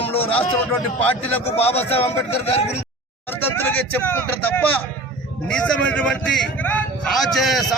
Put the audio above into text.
రాష్ట్రంలో పార్టీలకు బాబాసాహెబ్ అంబేద్కర్ గారి గురించి వర్ధంతులుగా చెప్పుకుంటారు తప్ప నిజమైనటువంటి ఆచరణ.